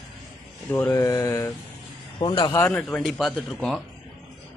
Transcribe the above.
இது ஒரு Honda hornet வண்டி பார்த்துட்ருக்கோம்.